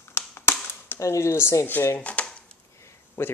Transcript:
And you do the same thing with your